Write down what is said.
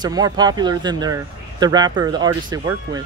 Are more popular than the rapper or the artist they work with.